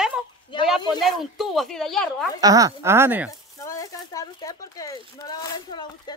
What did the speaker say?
Voy a poner un tubo así de hierro, ¿ah? Ajá, ajá, niña. No va a descansar usted porque no la va a ver solo a usted.